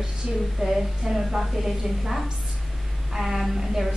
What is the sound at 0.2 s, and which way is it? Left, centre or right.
A woman's voice, centre.